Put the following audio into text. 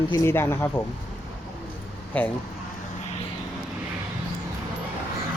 ที่นี่ได้นะครับผม แผง